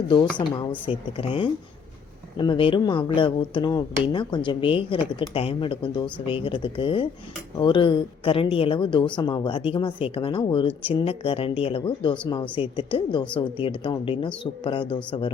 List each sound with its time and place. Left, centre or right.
0.1 s speech: centre